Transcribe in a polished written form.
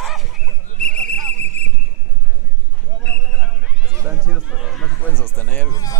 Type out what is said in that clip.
Están chidos, pero no se pueden sostener, güey.